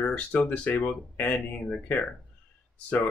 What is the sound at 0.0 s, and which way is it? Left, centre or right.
Speech, centre.